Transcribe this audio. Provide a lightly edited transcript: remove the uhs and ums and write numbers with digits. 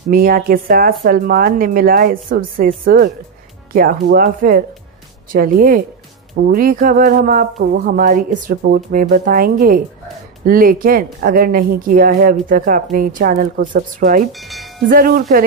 मियां के साथ सलमान ने मिलाए सुर से सुर, क्या हुआ फिर? चलिए पूरी खबर हम आपको हमारी इस रिपोर्ट में बताएंगे। लेकिन अगर नहीं किया है अभी तक आपने चैनल को सब्सक्राइब ज़रूर करें।